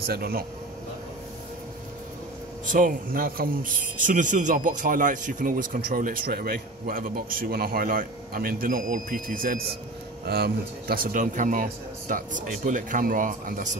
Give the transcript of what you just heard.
Or not. So now comes, soon as our box highlights, you can always control it straight away, whatever box you want to highlight. I mean, they're not all PTZs. That's a dome camera, that's a bullet camera, and that's a